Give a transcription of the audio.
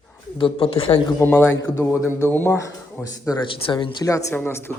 Потихеньку, помаленьку доводимо до ума. Ось, до речі, ця вентиляція у нас тут.